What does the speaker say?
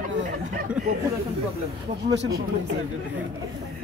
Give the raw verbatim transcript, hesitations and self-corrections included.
Population problem. Population problem.